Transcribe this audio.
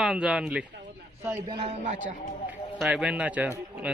आणले? साहेबांना नाचा. साहेबांनाच्या.